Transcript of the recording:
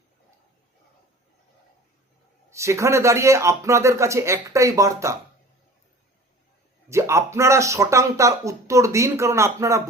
সেখানে দাঁড়িয়ে আপনাদের কাছে একটাই বার্তা যে আপনারা শটাং তার উত্তর দিন, কারণ আপনারা।